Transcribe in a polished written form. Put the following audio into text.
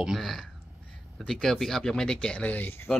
สติกเกอร์ปิกอัพยังไม่ได้แกะเลย ก็